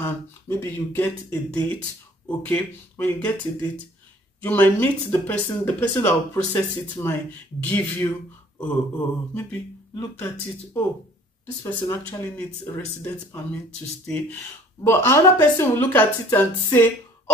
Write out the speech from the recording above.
And maybe you get a date, okay? When you get a date, you might meet the person that will process it might give you, maybe looked at it, oh, this person actually needs a residence permit to stay. But another person will look at it and say,